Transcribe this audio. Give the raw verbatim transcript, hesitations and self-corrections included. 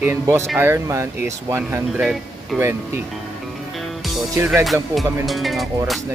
In Boss Ironman is one hundred twenty. So chill ride lang po kami nung mga oras na.